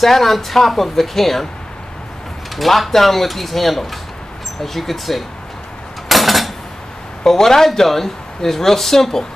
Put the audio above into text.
Sat on top of the can, locked down with these handles, as you can see. But what I've done is real simple.